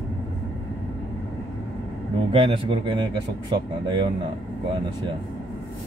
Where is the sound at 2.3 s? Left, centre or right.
Centre.